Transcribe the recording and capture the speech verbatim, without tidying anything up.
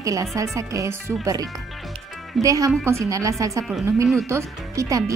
Que la salsa quede súper rica. Dejamos cocinar la salsa por unos minutos y también